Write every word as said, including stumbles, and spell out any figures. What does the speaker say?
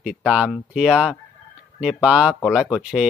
ติดตามเทีย เนี่ยป้ากดไลค์กดแชร์.